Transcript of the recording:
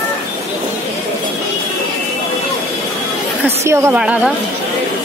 खस्सियों का भाड़ा था।